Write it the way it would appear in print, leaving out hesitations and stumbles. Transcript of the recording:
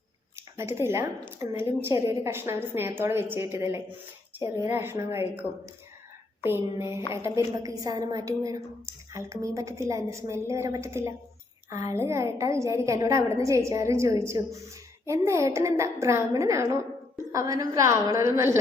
പറ്റത്തില്ല. എന്നാലും ചെറിയൊരു കഷ്ണം അവർ സ്നേഹത്തോടെ വെച്ച് കിട്ടിയതല്ലേ, ചെറിയൊരു കഷ്ണം കഴിക്കും. പിന്നെ ഏട്ടൻ വരുമ്പോഴൊക്കെ ഈ സാധനം മാറ്റും വേണം. ആൾക്ക് മീൻ പറ്റത്തില്ല, അതിന്റെ സ്മെല്ല് വരെ പറ്റത്തില്ല. ആള് കേട്ടാ വിചാരിക്കും. എന്നോട് അവിടുന്ന് ചേച്ചിമാരും ചോദിച്ചു, എന്താ ഏട്ടൻ എന്താ ബ്രാഹ്മണനാണോ? അവനും ബ്രാഹ്മണനൊന്നല്ല.